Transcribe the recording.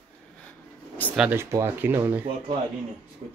Estrada de Poá aqui não, né? Poá Clarinha.